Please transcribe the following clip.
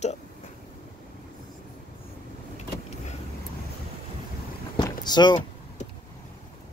So.